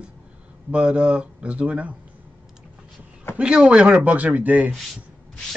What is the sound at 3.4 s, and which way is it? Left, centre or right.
Speech, centre.